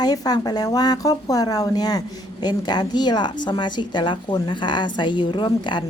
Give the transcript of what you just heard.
ให้ฟังไปแล้วว่าครอบครัวเราเนี่ยเป็นการที่ละสมาชิกแต่ละคนนะคะ อาศัยอยู่ร่วมกัน